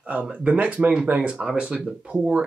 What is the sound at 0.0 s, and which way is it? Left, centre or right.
Speech, right.